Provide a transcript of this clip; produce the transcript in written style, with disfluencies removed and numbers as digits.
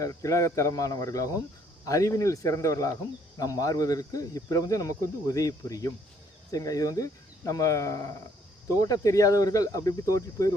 திலகத்தரமானவர்களாகவும் அறிவினில் சிறந்தவர்களாகவும் நாம் மாறுவதற்கு இப்பிரபஞ்சம் நமக்கு வந்து உதவி புரியும். சரிங்க. இது வந்து நம்ம தோட்ட தெரியாதவர்கள் அப்படி இப்படி தோட்டி போயிடுவாங்க.